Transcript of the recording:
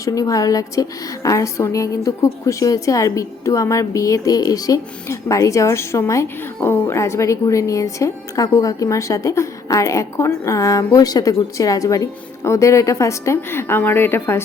ভীষণই ভালো লাগছে। আর সোনিয়া কিন্তু খুব খুশি হয়েছে। আর বিট্টু আমার বিয়েতে এসে বাড়ি যাওয়ার সময় ও রাজবাড়ি ঘুরে নিয়েছে কাকু কাকিমার সাথে। আর এখন বউয়ের সাথে ঘুরছে রাজবাড়ি। ওদেরও এটা ফার্স্ট টাইম, আমারও এটা ফার্স্ট।